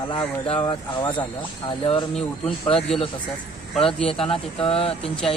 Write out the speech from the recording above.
मला वरडा आवाज आला. आल्यावर मी उठून पळत गेलो. तसंच पळत येताना तिथं त्यांची आई.